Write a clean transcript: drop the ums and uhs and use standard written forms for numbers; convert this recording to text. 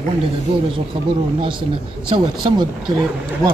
غونډې د 2 ورځو خبرو ناستې نه څه مو ترې؟